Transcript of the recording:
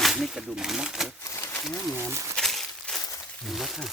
นี่กระดุมมากเลย งามงาม เห็นบ่ค่ะ